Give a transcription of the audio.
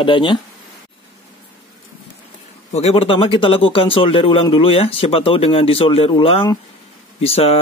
Adanya. Oke, pertama kita lakukan solder ulang dulu ya. Siapa tahu dengan disolder ulang bisa